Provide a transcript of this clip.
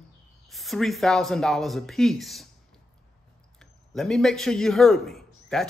$3,000 a piece. Let me make sure you heard me. That's